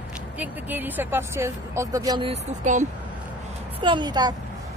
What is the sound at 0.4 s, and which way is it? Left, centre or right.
Speech, centre.